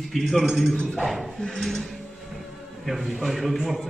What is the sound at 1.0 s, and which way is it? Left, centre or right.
Speech, centre.